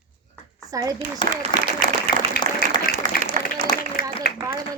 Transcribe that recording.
350 वर्षापूर्वी जिजाऊंच्या कुशीत जन्मलेलं निरागस बाळ.